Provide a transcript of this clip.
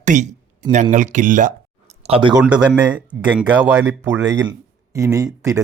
ഞങ്ങൾക്കില്ല. അതുകൊണ്ട് തന്നെ ഗംഗാവാലി പുഴയിൽ ഇനി തിര.